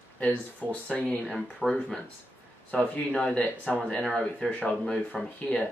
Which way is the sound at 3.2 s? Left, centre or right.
Left.